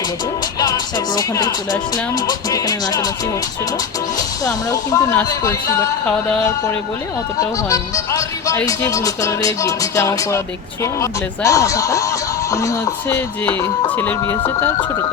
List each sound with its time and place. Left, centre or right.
0.6 s music: centre
2.2 s speech: centre
4.4 s speech: centre
7.3 s speech: centre